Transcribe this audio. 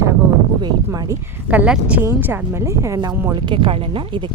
ಆಗೋವರೆಗೂ ವೆಯ್ಟ್ ಮಾಡಿ. Colour change ಆದಮೇಲೆ ನಾವು ಮೊಳಕೆ ಕಾಳನ್ನು ಇದಕ್ಕೆ.